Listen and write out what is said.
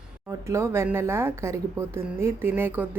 నోట్లో వెన్నెలా కరిగిపోతుంది. తినే కొద్దీ.